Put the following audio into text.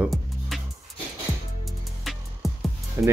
And